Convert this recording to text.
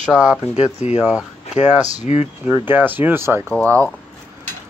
Shop and get the gas unicycle out.